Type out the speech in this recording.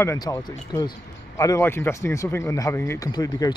Mentality, because I don't like investing in something and having it completely go